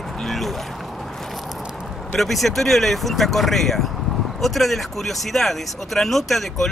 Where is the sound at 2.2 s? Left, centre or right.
Centre.